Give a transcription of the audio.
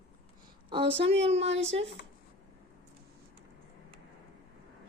Asamıyorum maalesef.